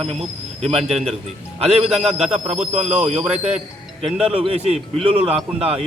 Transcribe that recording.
మేము డిమాండ్ చేయడం జరుగుతుంది. అదేవిధంగా గత ప్రభుత్వంలో ఎవరైతే టెండర్లు వేసి బిల్లులు రాకుండా